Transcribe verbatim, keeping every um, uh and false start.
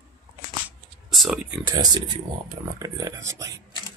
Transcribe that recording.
So you can test it if you want, but I'm not gonna do that. That's late.